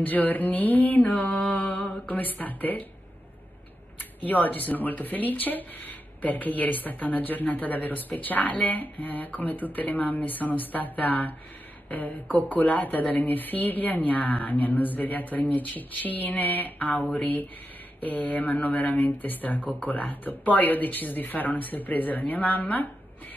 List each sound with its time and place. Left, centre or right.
0.0 s speech: left
4.0 s speech: left